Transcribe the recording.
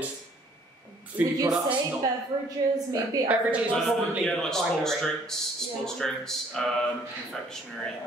Food Would you products, say beverages? Maybe beverages probably yeah, like sports drinks, confectionery.